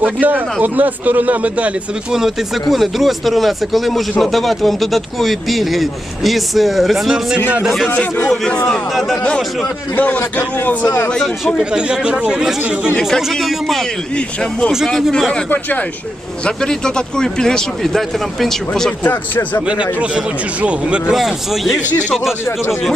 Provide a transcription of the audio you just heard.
Одна сторона медалі — це виконувати закони, друга сторона — це коли можуть надавати вам додаткові пільги із ресурсів Нам не треба додаткові, нам треба то, що на оздоровлення, на інші питання. Я Слушайте внимательно. Слушайте внимательно. Вибачаюся. Заберіть додаткові пільги собі, дайте нам пенсію по закону. Ми не просимо чужого, ми просимо своє. І всі Ми віддали здоров'я.